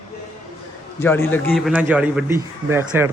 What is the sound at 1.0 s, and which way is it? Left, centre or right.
A man's voice, centre.